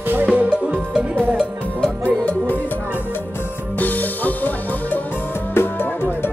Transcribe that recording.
พระเอกชุดสีแดงพระเอกคู่ที่สาม เอาก่อนเอาก่อน ขอไป